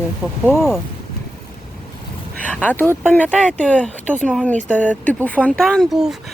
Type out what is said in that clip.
Ого. А тут, пам'ятаєте, хто з мого міста, типу фонтан був.